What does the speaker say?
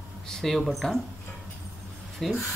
Save button. See.